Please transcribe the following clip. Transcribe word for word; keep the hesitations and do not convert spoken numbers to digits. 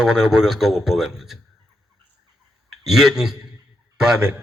Вони обов'язково повернуться. Єдність, пам'ять.